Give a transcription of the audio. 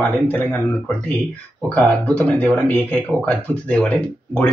ఆలయం తెలంగాణలో ఉన్నటువంటి ఒక అద్భుతమైన దేవాలయం, ఏకైక ఒక అద్భుత దేవాలయం. గుడి.